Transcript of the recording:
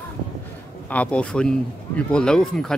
Aber von überlaufen kann